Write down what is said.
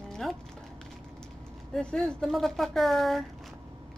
Nope. This is the motherfucker.